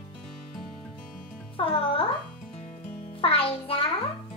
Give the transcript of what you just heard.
4 5 are.